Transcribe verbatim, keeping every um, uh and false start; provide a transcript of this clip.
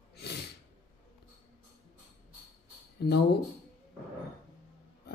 Now.